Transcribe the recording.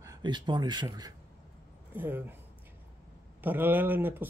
iz Ponišavlja? Paralele ne postoje.